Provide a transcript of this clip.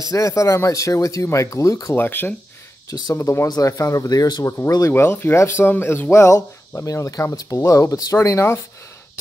Today I thought I might share with you my glue collection. Just some of the ones that I found over the years to work really well. If you have some as well, let me know in the comments below. But starting off,